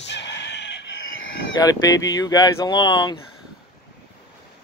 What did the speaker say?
Got to baby you guys along.